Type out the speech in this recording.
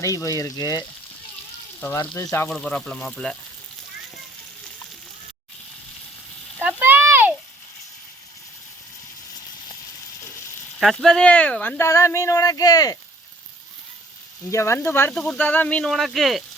கடைக்கு போயிருக்கு. இப்போ வறுத்து சாப்பிட போகிறாப்புல மாப்பிள்ள. கஸ்பதி வந்தாதான் மீன் உனக்கு. இங்க வந்து வறுத்து கொடுத்தாதான் மீன் உனக்கு.